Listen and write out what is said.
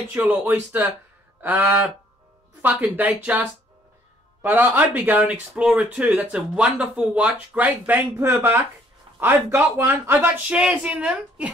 Perpetual or Oyster, fucking Datejust. But I'd be going Explorer 2. That's a wonderful watch. Great bang per buck. I've got one. I got shares in them.